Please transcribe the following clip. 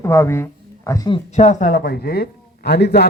व्हावी अशी इच्छा असायला पाहिजे आणि.